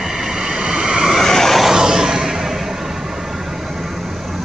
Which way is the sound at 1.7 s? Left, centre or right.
Right.